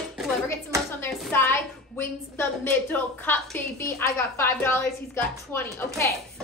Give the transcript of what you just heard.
Whoever gets the most on their side wins the middle cup, baby. I got $5. He's got 20. Okay.